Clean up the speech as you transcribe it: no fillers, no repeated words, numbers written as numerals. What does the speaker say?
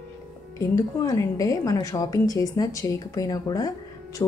ఎందుకు అనంటే మనం షాపింగ్ చేసినా చేయకపోయినా కూడా.